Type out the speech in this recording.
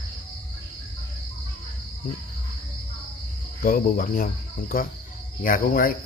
Có bụi bặm nhau không có. Nhà cũng ấy.